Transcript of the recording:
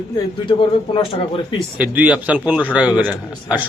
এই দুইটা পড়বে 1500 টাকা করে পিস। এই দুই অপশন 1500 টাকা করে। আর।